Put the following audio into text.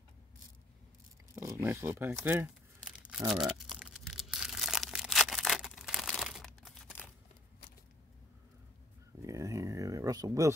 That was a nice little pack there. All right. Yeah, here we have Russell Wilson.